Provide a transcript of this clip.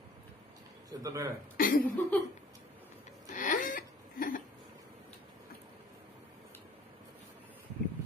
Sedap ya.